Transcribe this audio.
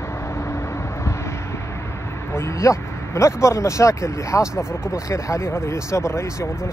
وياه من أكبر المشاكل اللي حاصله في ركوب الخيل حاليا، هذا هي السبب الرئيسي ومن ضمن.